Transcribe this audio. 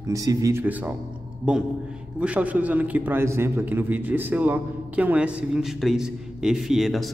Nesse vídeo, pessoal. Bom, eu vou estar utilizando aqui para exemplo aqui no vídeo esse celular, que é um S23 FE da